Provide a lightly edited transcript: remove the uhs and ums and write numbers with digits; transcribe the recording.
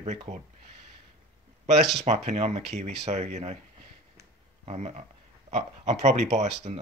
Record. But that's just my opinion. I'm a Kiwi, so, you know, I'm probably biased in